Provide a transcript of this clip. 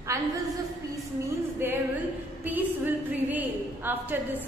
Anvils of peace means peace will prevail after this.